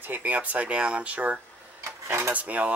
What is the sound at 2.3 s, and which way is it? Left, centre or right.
Speech, right.